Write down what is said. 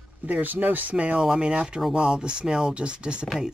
There's no smell. I mean, after a while, the smell just dissipates.